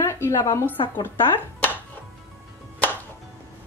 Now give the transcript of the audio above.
Y la vamos a cortar.